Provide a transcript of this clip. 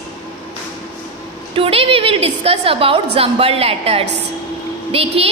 Today we will discuss about jumbled letters. देखिए,